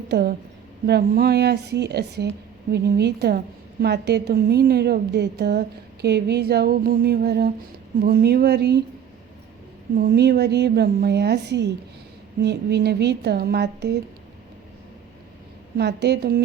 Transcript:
ब्रह्मयासी असे विनवीत, माते तुम्ही निरोप देत, केवी जाऊ भूमीवर. भूमीवरी ब्रह्मयासी विनवीत, माते तुम्ही.